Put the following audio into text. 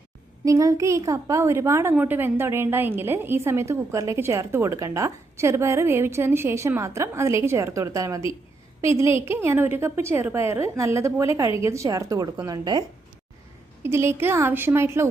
നിങ്ങൾക്ക് ഈ കപ്പ ഒരുപാട് അങ്ങോട്ട് വെന്തുടയണ്ട എങ്കിൽ ഈ സമയത്ത് കുക്കറിലേക്ക് ചേർത്ത് കൊടുക്കണ്ട. ചെറുപയർ വേവിച്ചതിന് ശേഷം മാത്രം അതിലേക്ക് ചേർത്ത് കൊടുത്താൽ മതി. അപ്പോൾ ഇതിലേക്ക് ഞാൻ 1 കപ്പ് ചെറുപയർ നല്ലതുപോലെ കഴുകിയത് ചേർത്ത് കൊടുക്കുന്നുണ്ട്. ഇതിലേക്ക് ആവശ്യമായിട്ടുള്ള